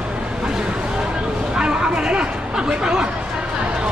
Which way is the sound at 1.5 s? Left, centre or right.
Centre.